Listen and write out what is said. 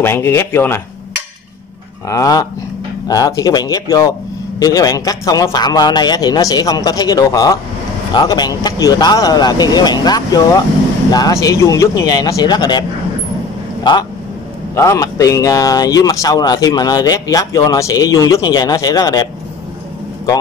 Các bạn ghép vô nè. Đó. Đó, thì các bạn ghép vô thì các bạn cắt không có phạm vào đây thì nó sẽ không có thấy cái độ hở. Đó, các bạn cắt vừa tới thôi là khi các bạn ráp vô là nó sẽ vuông vức như vậy, nó sẽ rất là đẹp. Đó. Đó, mặt tiền dưới mặt sau là khi mà nó ghép giáp vô nó sẽ vuông vức như vậy, nó sẽ rất là đẹp. Còn